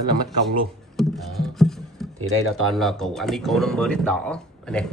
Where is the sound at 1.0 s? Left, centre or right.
Centre.